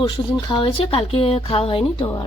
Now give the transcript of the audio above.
পরশু দিন খাওয়া হয়েছে, কালকে খাওয়া হয়নি তো।